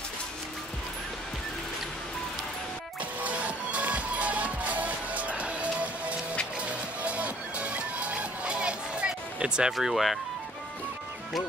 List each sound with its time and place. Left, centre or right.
3.2 s music: right
9.8 s speech: centre